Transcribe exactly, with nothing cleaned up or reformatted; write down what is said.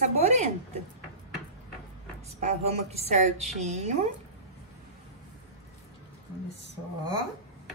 Saborenta. Esparrama aqui certinho. Olha só.